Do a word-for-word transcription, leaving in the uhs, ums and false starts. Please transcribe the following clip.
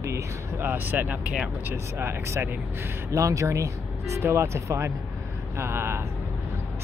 Be uh, setting up camp, which is uh, exciting. Long journey, still lots of fun. Uh,